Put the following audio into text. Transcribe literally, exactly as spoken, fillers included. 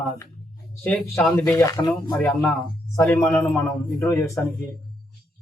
Sheikh Chand be అక్కను మరి అన్న సలీం అన్నను మనం ఇంటర్వ్యూ చేస్తానికి.